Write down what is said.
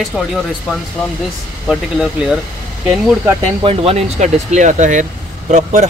Best audio response from this particular player. Kenwood का 10.1 inch का display आता है, प्रॉपर